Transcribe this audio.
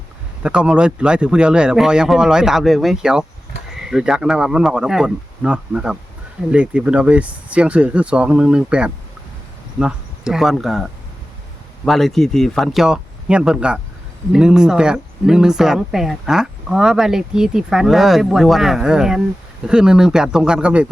แต่ก็มาร้อยร้อยถือผู้เดียวเลยนะเพราะยังเพราะว่าร้อยตามเลขไม่เขียวรู้จักนะว่ามันมากับน้ำกลนเนาะนะครับ เลขที่เพิ่นเอาไปเสี่ยงซื้อคือ2118เนาะเดี๋ยวก่อนก็บ้านเลขที่ที่ฝันเกี่ยวเฮียนเพิ่นก็118 118 ฮะ อ๋อบ้านเลขที่ที่ฝันว่าไปบวช อยู่วัด นาค น่ะเออ แม่น ก็คือ118ตรงกันกับเลข